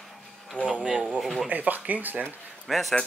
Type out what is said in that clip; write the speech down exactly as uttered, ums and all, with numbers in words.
Wow, wow, wow, wow. Hey, wacht, Kingsland. Mensen, het